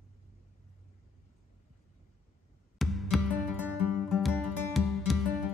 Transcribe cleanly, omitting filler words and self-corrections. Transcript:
(no speech)